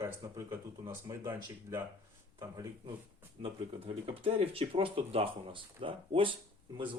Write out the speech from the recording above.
Наприклад, тут у нас майданчик для там, ну, наприклад, гелікоптерів, чи просто дах у нас. Да? Ось ми з